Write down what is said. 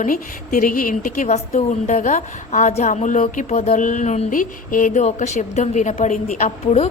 తిరిగి ఇంటికి వస్తూ ఉండగా ఆ జాములోకి పొదల నుండి ఏదో ఒక శబ్దం వినపడింది. అప్పుడు.